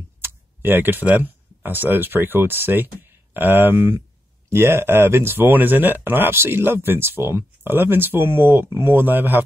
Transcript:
Yeah, good for them. That was pretty cool to see. Vince Vaughn is in it, and I absolutely love Vince Vaughn. I love Vince Vaughn more than I ever have.